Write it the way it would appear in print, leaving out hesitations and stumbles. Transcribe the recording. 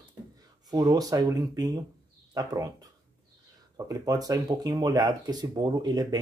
Furou, saiu limpinho, tá pronto. Só que ele pode sair um pouquinho molhado, porque esse bolo ele é bem